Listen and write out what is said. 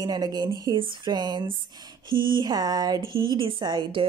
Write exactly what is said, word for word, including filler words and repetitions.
And again, his friends, he had, he decided.